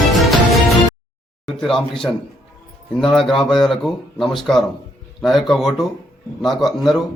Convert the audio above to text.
రామకిషన్, ఇందన గ్రామ ప్రజలకు నమస్కారం. నా యొక్క ఓటు నాకు అందరూ.